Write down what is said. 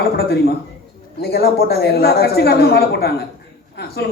போட தெரியுமா? இன்னைக்கெல்லாம் போட்டாங்க. எல்லா கட்சிக்காரங்களும் மாலை போட்டாங்க. சொல்லுங்க.